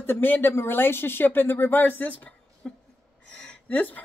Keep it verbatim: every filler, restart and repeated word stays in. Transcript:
The mend the relationship in the reverse. This, this.